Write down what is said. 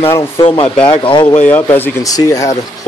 I don't fill my bag all the way up. As you can see, I had to